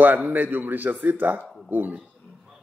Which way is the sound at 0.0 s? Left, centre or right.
Right.